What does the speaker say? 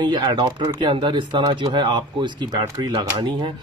ये एडॉप्टर के अंदर इस तरह जो है आपको इसकी बैटरी लगानी है।